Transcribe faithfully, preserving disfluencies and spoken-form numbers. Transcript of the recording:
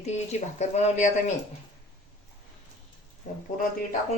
तिळीची भाकर बनवली आता मी. तर पूर्ण तीळ टाकून.